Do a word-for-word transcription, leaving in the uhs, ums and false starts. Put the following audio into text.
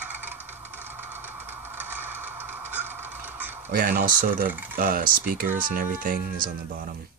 Oh yeah, and also the uh, speakers and everything is on the bottom.